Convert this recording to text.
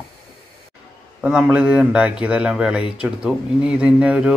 അപ്പം നമ്മളിത് ഉണ്ടാക്കിയതെല്ലാം വിളയിച്ചെടുത്തു. ഇനി ഇതിനെ ഒരു